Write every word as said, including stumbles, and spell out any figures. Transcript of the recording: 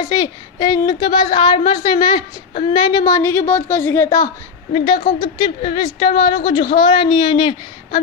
ऐसे इनके पास आर्मर से मैं मैंने मारने की बहुत कोशिश किया था। मैं देखो कितनी पिस्टल मारो, कुछ हो रहा नहीं है इन्हें। अब।